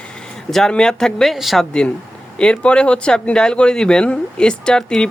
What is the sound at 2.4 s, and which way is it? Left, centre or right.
Speech, centre.